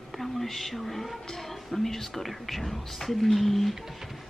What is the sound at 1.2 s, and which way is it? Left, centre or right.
Speech, centre.